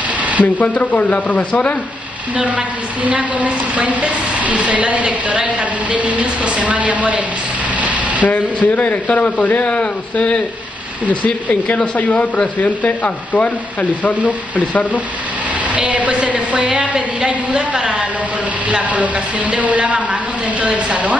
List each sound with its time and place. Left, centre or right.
0.2 s a sound: right
0.6 s speech: left
2.3 s a woman's voice: right
7.8 s a sound: right
8.3 s speech: left
9.7 s speech: left
15.7 s a woman's voice: right